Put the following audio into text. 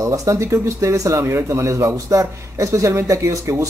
Bastante y creo que a ustedes a la mayoría también les va a gustar, especialmente aquellos que buscan.